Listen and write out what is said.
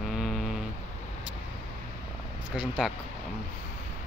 Скажем так,